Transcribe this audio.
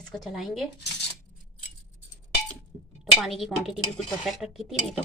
इसको चलाएंगे। तो पानी की क्वांटिटी बिल्कुल परफेक्ट रखी थी, नहीं तो।